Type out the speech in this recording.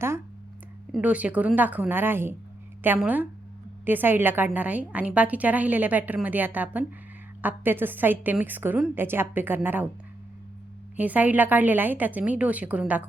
आता डोसे करून दाखवणार आहे, त्यामुळं ते साईडला काढणार आहे. आणि बाकीच्या राहिलेल्या बॅटरमध्ये आता आपण आप्प्याचं साहित्य मिक्स करून त्याचे आप्पे करणार आहोत. हे साईडला काढलेलं आहे, त्याचे मी डोसे करून दाखव.